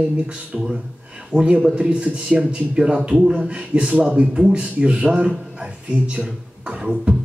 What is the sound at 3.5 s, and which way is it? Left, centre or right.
Speech, right.